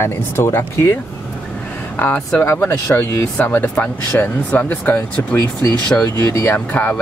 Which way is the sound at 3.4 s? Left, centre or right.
Left.